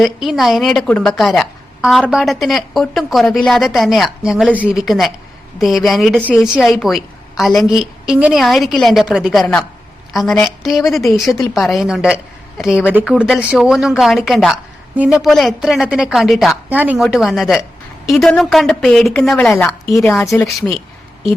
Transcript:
ഈ നയനയുടെ കുടുംബക്കാരാ. ആർഭാടത്തിന് ഒട്ടും കുറവില്ലാതെ തന്നെയാ ഞങ്ങള് ജീവിക്കുന്നേ. ദേവയാനിയുടെ ചേച്ചിയായി പോയി, അല്ലെങ്കിൽ ഇങ്ങനെ ആയിരിക്കില്ല എന്റെ പ്രതികരണം. അങ്ങനെ രേവതി ദേഷ്യത്തിൽ പറയുന്നുണ്ട്. രേവതി കൂടുതൽ ഷോ ഒന്നും കാണിക്കണ്ട. നിന്നെ പോലെ എത്ര എണ്ണത്തിനെ കണ്ടിട്ടാ ഞാൻ ഇങ്ങോട്ട് വന്നത്. ഇതൊന്നും കണ്ട് പേടിക്കുന്നവളല്ല ഈ രാജലക്ഷ്മി.